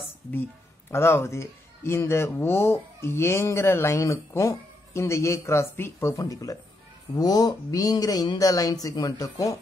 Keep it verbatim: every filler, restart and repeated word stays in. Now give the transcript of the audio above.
B. அதாவது இந்த ஓ ஏங்கிற லைனுக்கும் இந்த A cross B perpendicular, O பிங்கிற இந்த லைன் செக்மெண்ட்டுக்கும்.